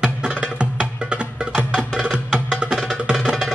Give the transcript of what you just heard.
(no speech)